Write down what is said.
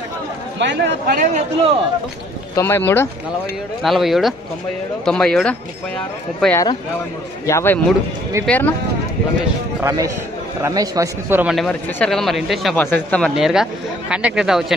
93 47 97 36 53. మీ పేరున? రమేష్. రమేష్ మస్కిపురం అండి. మరి చూశారు కదా, మరి ఇంట్రెస్ట్ పర్సన్స్ మరి నేరుగా కాంటాక్ట్ అయితే వచ్చండి.